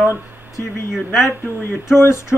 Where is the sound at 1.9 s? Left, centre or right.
Left.